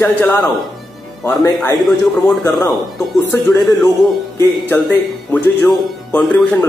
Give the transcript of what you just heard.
channel चला रहा हूं और मैं एक आइडियोलॉजी को प्रमोट कर रहा हूं, तो उससे जुड़े हुए लोगों के चलते मुझे जो कंट्रीब्यूशन मिल